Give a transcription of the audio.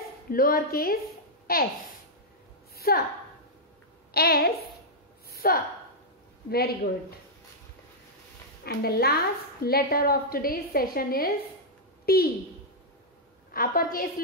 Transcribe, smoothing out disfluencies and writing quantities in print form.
Lowercase s. S. S. S. Very good. And the last letter of today's session is T. Uppercase.